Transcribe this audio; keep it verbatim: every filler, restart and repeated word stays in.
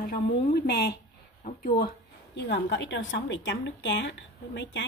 Rau muống với me nấu chua, chỉ gồm có ít rau sống để chấm nước cá với mấy trái.